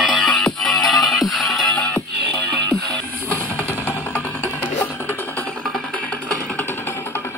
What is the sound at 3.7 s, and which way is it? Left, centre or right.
Music, left.